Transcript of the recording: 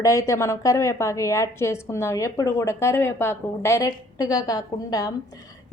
ఇప్పుడైతే మనం కరివేపాకు యాడ్ చేసుకుందాం. ఎప్పుడు కూడా కరివేపాకు డైరెక్ట్గా కాకుండా.